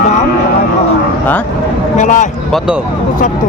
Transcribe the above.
হ্যাঁ? মেলায়। কত? 75।